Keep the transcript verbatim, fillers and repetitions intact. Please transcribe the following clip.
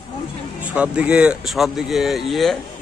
সব দিকে সব দিকে ইয়ে।